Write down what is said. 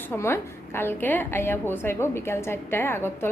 সময়। কালকে আইয়া পৌঁছাইব বিকাল 4টায় আগরতলা।